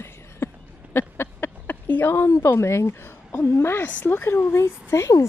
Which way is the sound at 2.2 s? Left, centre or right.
Left.